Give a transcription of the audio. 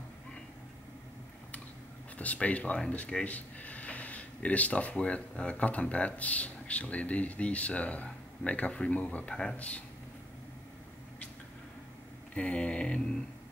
Of the Spacebar in this case. It is stuffed with cotton pads, actually these makeup remover pads, and